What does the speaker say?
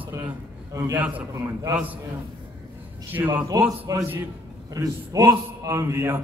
În viața pământească și la toți vă zic, Hristos a înviat!